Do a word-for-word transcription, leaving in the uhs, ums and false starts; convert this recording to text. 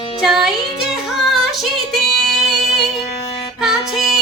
চাই যে হাসিতে কাছে।